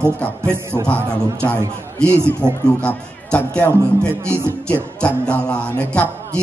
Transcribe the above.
พบกับเพชรโสภาดาวลมใจ 26 อยู่กับจันแก้วเมืองเพชร 27 จันดารานะครับ